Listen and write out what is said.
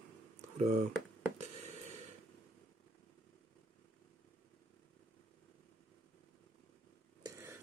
Hurra.